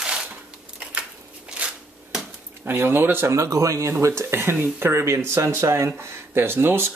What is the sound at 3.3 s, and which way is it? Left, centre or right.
Speech, right.